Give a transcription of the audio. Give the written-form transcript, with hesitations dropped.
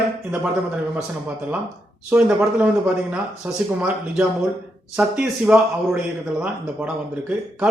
இந்த படத்தை பற்றின விமர்சனம் பார்த்துடலாம். ஸோ இந்த படத்தில் வந்து பார்த்தீங்கன்னா சசிகுமார், லிஜாமோல், சத்யசிவா அவருடைய இயக்கத்தில் தான் இந்த படம் வந்திருக்கு.